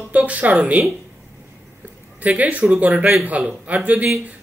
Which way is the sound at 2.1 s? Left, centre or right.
Right.